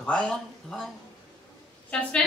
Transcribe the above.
वाह यार, वाह।